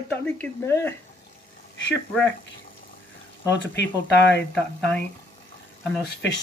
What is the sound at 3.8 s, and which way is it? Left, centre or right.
Speech, left.